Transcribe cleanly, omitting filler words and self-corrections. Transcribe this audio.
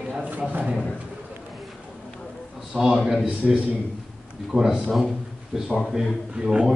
Obrigado, passa a regra. Só agradecer assim, de coração, o pessoal que veio de longe.